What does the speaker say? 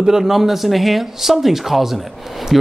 Bit of numbness in the hand, something's causing it.